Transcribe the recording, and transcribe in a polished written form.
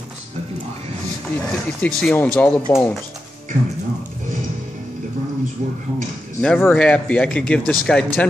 He thinks he owns all the bones. Coming up, the Browns work hard. Never happy. I could give this guy 10.